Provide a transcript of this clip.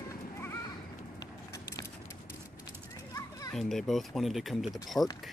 And they both wanted to come to the park.